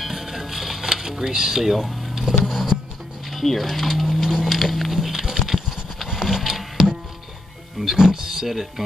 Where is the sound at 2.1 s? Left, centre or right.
Centre.